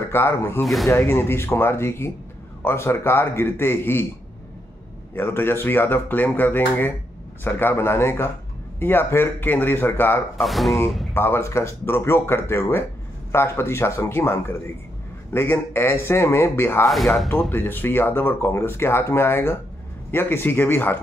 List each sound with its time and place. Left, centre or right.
0.1 s speech: left
5.1 s speech: left
10.4 s speech: centre
11.1 s speech: left
16.8 s speech: centre
17.5 s speech: left